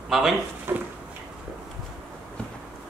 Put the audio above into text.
Marvin.